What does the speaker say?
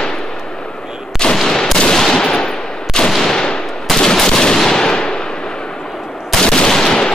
(no speech)